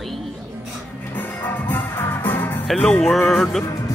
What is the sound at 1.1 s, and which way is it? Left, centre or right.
Music, left.